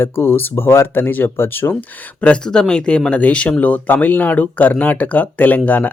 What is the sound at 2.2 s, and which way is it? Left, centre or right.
Speech, centre.